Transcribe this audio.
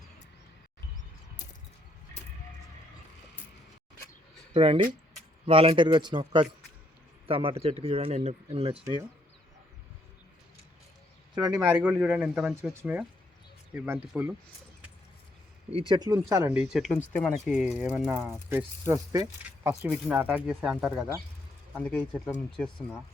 చూడండి, వాలంటీర్గా వచ్చిన ఒక్క టమాటా చెట్టుకి చూడండి ఎన్ని ఎన్ని వచ్చినాయో. చూడండి, మ్యారీగోల్డ్ చూడండి ఎంత మంచిగా వచ్చినాయో ఈ బంతి పూలు. ఈ చెట్లు ఉంచాలండి. ఈ చెట్లు ఉంచితే మనకి ఏమన్నా పెస్ట్ వస్తే ఫస్ట్ వీటిని అటాక్ చేసే అంటారు కదా, అందుకే ఈ చెట్లను ఉంచేస్తున్నా.